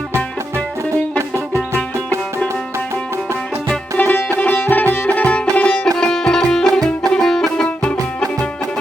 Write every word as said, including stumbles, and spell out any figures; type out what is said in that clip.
(no speech)